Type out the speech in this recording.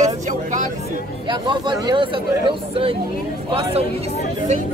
Este é o cálice, é a nova aliança do meu sangue. Façam isso sempre.